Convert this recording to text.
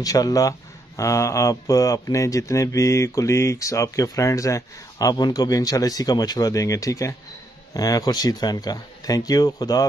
इंशाल्लाह आप अपने जितने भी कोलीग्स आपके फ्रेंड्स हैं, आप उनको भी इंशाल्लाह इसी का मशवरा देंगे, ठीक है, खुर्शीद फ़ैन का। Thank you, खुदा।